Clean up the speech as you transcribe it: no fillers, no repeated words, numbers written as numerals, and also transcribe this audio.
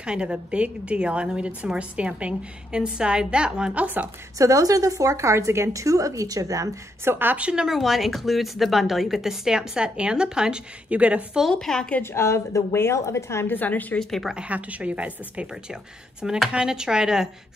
Kind of a big deal. And then we did some more stamping inside that one also. So those are the four cards, again, two of each of them. So option number one includes the bundle. You get the stamp set and the punch. You get a full package of the Whale of a Time Designer Series paper. I have to show you guys this paper too. So I'm gonna kind of try to